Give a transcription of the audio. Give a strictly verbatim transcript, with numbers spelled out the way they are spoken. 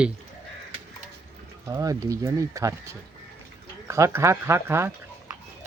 হ্যাঁ, দুইজনেই খাচ্ছে। খা খা খা খা।